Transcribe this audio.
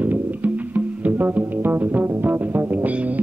(no speech)